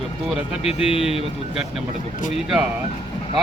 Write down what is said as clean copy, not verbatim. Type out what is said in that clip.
ರಥಬೀದಿ ಇವತ್ತು ಉದ್ಘಾಟನೆ ಮಾಡಬೇಕು. ಈಗ.